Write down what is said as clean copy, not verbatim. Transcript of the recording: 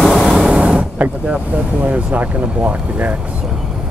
But that balloon's not going to block the X. So.